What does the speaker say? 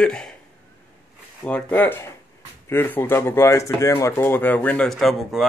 Like that. Beautiful double glazed again, like all of our windows double glazed.